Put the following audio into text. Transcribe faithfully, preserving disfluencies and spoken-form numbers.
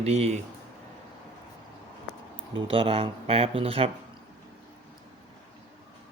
ดี ดูตารางแป๊บนึงนะครับ